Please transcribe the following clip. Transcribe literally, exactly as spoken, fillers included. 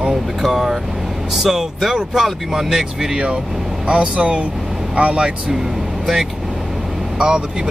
Owned the car. So that will probably be my next video. Also, I'd like to thank all the people.